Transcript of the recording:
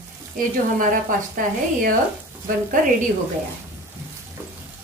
ये जो हमारा पास्ता है यह बनकर रेडी हो गया है।